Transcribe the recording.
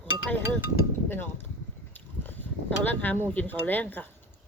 ขออภัยเด้อพี่น้อง สาวลันหาหมู่กินข้าวแลงค่ะ